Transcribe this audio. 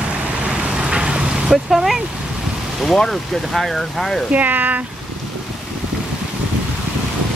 What's coming? The water's getting higher and higher. Yeah.